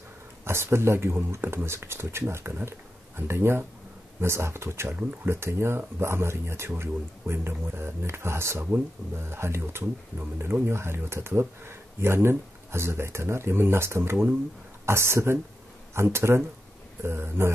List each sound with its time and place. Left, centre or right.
0.5 s speech: right